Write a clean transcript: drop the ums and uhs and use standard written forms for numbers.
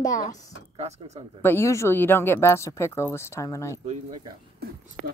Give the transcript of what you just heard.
Bass. But usually you don't get bass or pickerel this time of night. Bleeding like a.